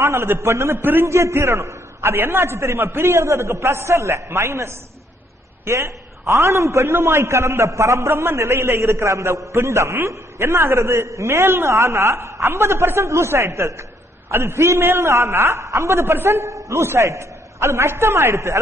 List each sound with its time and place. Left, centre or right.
0.0 s a man's voice: right